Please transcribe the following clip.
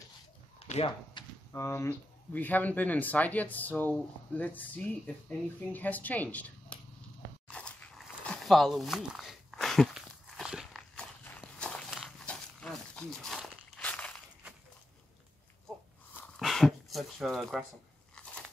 Yeah, we haven't been inside yet, so let's see if anything has changed. Follow me. Ah, jeez. Oh, such grass.